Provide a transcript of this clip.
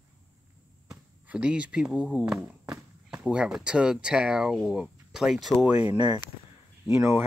For these people who have a tug towel or a play toy and they're, you know,